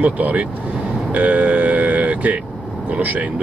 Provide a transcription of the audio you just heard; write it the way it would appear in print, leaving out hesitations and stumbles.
Motori, che conoscendo.